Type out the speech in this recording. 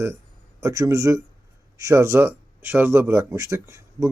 Akümüzü şarjda bırakmıştık.